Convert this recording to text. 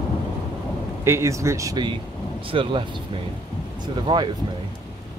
It is literally to the left of me, to the right of me.